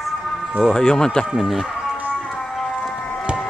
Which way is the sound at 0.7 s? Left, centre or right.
Centre.